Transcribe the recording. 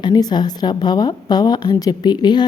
అని సహస్ర బావా బావా అని చెప్పి.